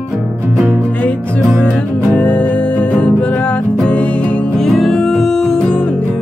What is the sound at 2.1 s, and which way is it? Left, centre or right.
Music, left.